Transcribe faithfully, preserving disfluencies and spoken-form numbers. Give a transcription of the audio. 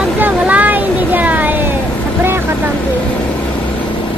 वला इंदी जरा है स्प्रे खत्म थी।